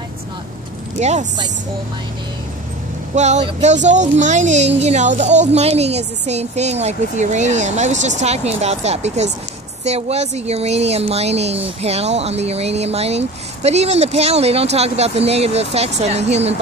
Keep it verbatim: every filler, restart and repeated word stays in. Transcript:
It's not Yes. like coal mining. Like Well, those old mining, you know, the old mining is the same thing like with uranium. I was just talking about that because there was a uranium mining panel on the uranium mining. But even the panel, they don't talk about the negative effects on the human